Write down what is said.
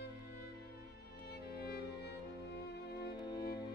(no speech)